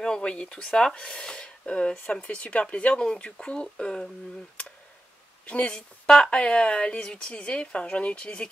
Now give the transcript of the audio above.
Envoyé tout ça. Ça me fait super plaisir. Donc du coup, je n'hésite pas à les utiliser. Enfin, j'en ai utilisé.